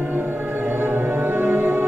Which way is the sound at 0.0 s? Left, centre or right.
Right.